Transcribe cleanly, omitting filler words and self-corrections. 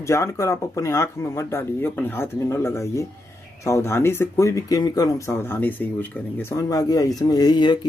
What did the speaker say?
जानकर आप अपने आंख में मत डालिए, अपने हाथ में न लगाइए। सावधानी से कोई भी केमिकल हम सावधानी से यूज करेंगे। समझ में आ गया। इसमें यही है कि।